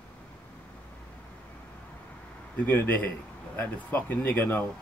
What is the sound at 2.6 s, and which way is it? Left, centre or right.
Speech, left.